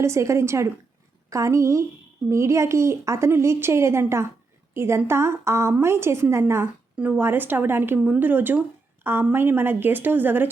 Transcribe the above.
సేకరించాడు. కానీ మీడియాకి అతను లీక్ చేయలేదంట. ఇదంతా ఆ అమ్మాయి చేసిందన్నా. నువ్వు అరెస్ట్ అవ్వడానికి ముందు రోజు ఆ అమ్మాయిని మన గెస్ట్ హౌస్ దగ్గర.